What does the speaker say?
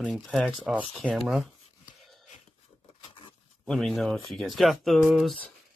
Opening packs off camera. Let me know if you guys got those.